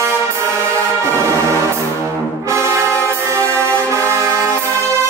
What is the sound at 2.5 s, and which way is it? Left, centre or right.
Brass instrument, right.